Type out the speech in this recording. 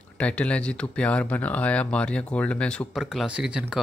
Title है जी तू प्यार बन आया, मारिया गोल्ड में सुपर क्लासिक।